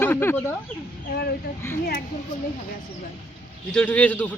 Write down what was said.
এবার ওইটা তুমি একজন করলেই হবে আশীর্বাদ। ভিতরে ঢুকে গেছে 2 ফুট।